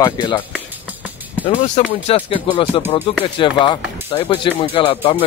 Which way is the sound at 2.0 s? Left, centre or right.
Left.